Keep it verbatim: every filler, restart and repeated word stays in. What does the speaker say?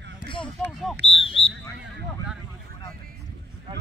Let's go, let's go, let's go.